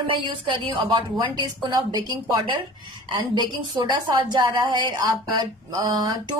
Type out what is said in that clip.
मैं यूज कर रही हूँ about 1 teaspoon of baking powder and baking soda साथ जा रहा है। आप 2